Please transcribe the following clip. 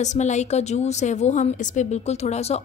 रसमलाई का जूस है वो हम इस पर बिल्कुल थोड़ा सा।